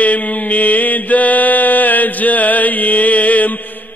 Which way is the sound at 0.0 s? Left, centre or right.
Left.